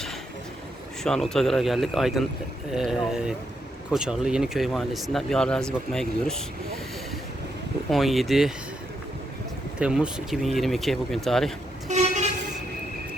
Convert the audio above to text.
Şu an otogara geldik. Aydın Koçarlı Yeniköy Mahallesi'nden bir arazi bakmaya gidiyoruz. Bu 17 Temmuz 2022 bugün tarih.